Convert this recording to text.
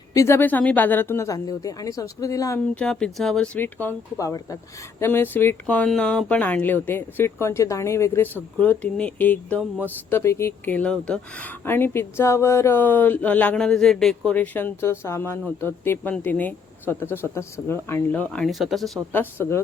Pizza base आम्ही बाजारातूनच आणले होते आणि संस्कृतीला आमच्या पिझ्झावर स्वीट कॉर्न खूप आवडतात, त्यामुळे स्वीट कॉर्न पण आणले होते. स्वीट कॉर्नचे दाणे वगैरे सगळं तिने एकदम मस्तपैकी केलं होतं आणि पिझ्झावर लागणारं जे डेकोरेशनचं सामान होतं ते पण तिने स्वतःचं स्वतःच सगळं आणलं आणि स्वतःचं स्वतःच सगळं.